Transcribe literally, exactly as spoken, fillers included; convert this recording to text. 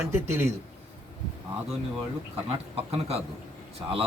అంటే తెలియదు. ఆదోని వాళ్ళు కర్ణాటక పక్కన కాదు, చాలా.